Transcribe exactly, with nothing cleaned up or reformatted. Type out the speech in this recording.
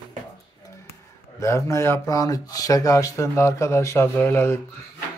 Defne yaprağını çiçek açtığında arkadaşlar böyle.